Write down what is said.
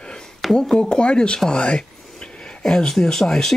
Won't go quite as high as this IC.